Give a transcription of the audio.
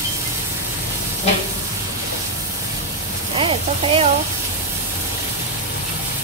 哎，it's okay 哦。